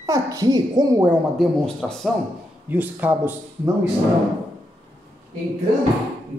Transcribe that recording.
Aqui, como é uma demonstração e os cabos não estão entrando